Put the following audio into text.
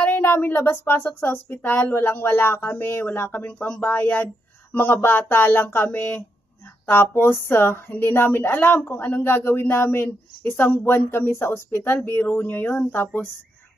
Nanay namin labas-pasok sa ospital, walang-wala kami, wala kaming pambayad, mga bata lang kami. Tapos, hindi namin alam kung anong gagawin namin. Isang buwan kami sa ospital, biro nyo yun. Tapos,